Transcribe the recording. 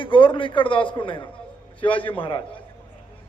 గోర్లు ఇక్కడ దాచుకున్నాను శివాజీ మహారాజ్.